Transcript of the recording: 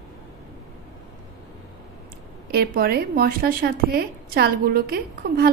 এরপরে মশলার সাথে চালগুলোকে খুব ভালো।